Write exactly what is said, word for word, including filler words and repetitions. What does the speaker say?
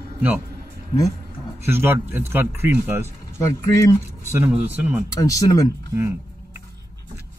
No. No? She's got, it's got cream, guys. It's got cream. Cinnamon, cinnamon. And cinnamon. Mm.